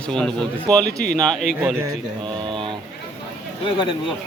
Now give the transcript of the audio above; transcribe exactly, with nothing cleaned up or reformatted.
বন্ধু বলতেছে কোয়ালিটি না এই কোয়ালিটি।